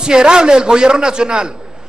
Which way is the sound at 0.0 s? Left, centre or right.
Right.